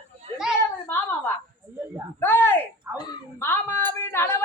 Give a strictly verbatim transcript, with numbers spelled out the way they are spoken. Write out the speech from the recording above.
என்ன மாமாவா? டேய், மாமாவின் அளவு.